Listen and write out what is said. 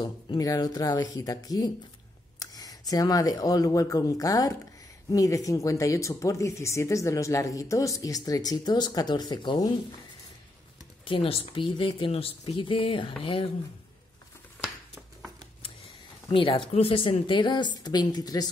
Mirad otra abejita aquí. Se llama The Old Welcome Card. Mide 58 por 17, es de los larguitos y estrechitos, 14 count. ¿Qué nos pide? ¿Qué nos pide? A ver. Mirad, cruces enteras, 23.